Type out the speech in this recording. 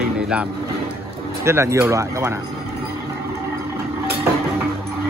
Này làm rất là nhiều loại các bạn ạ.